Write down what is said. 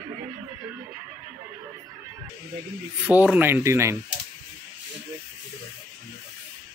499।